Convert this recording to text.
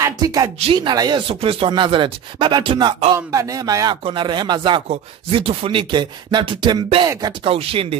Katika jina la Yesu Kristo wa Nazareth. Baba, tunaomba neema yako na rehema zako zitufunike na tutembee katika ushindi.